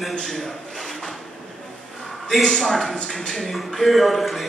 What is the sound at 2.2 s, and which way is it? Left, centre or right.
A man's voice, centre.